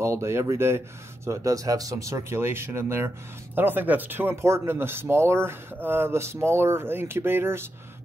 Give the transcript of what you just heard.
All day, every day. So it does have some circulation in there. I don't think that's too important in the smaller incubators.